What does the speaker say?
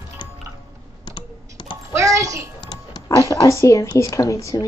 Where is he? I see him. He's coming to me.